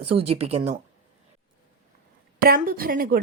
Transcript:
സൂചിപ്പിക്കുന്നു. ട്രംപ് ഭരണകൂടം.